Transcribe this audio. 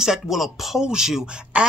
That will oppose you.